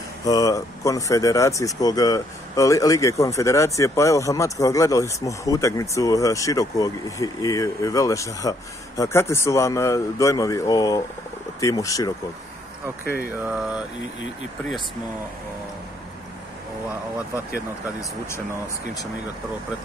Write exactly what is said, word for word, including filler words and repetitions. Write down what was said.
Konfederacijskog, Lige konfederacije. Pa evo, Matko, gledali smo utakmicu Širokog i, i Veleša. Kakvi su vam dojmovi o timu Širokog? Ok, i, i, i prije smo ova, ova dva tjedna od kad je izvučeno s kim ćemo igrati prvo.